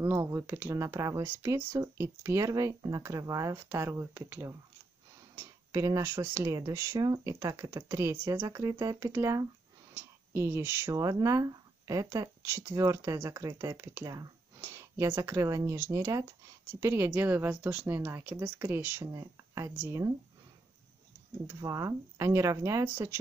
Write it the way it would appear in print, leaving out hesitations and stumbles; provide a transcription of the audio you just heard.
Новую петлю на правую спицу и первой накрываю вторую петлю. Переношу следующую. Итак, это третья закрытая петля. И еще одна, это четвертая закрытая петля. Я закрыла нижний ряд. Теперь я делаю воздушные накиды скрещенные. 1, 2. Они равняются.